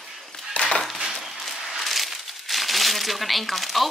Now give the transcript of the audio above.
Die is natuurlijk aan één kant open.